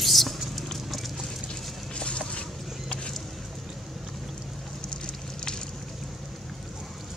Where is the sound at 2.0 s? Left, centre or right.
Left.